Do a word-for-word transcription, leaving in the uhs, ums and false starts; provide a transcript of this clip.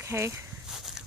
Okay.